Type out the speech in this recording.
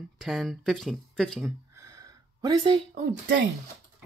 10, 15, 15. What did I say? Oh, dang.